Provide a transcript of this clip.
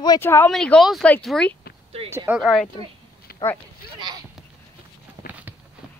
Wait, so how many goals? Like three? Three. Two, oh, all right, three. All right.